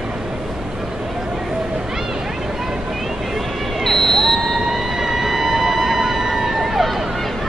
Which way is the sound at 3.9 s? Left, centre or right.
Centre.